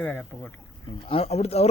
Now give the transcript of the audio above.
അപ്പുക്കുട്ടൻ. അവിടുത്തെ.